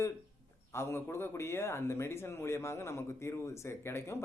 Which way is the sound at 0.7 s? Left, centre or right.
Left.